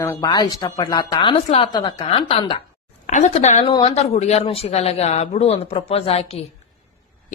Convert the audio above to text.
ನನಗ್ ಬಾಳ ಇಷ್ಟಪಡ್ಲಾತ ಅನಸ್ಲಾತದಕ್ಕ ಅಂತ ಅಂದ. ಅದಕ್ಕೆ ನಾನು ಒಂದರ ಹುಡುಗಿಯರ್ನು ಸಿಗಲಾಗ ಬಿಡು, ಒಂದು ಪ್ರಪೋಸ್ ಹಾಕಿ.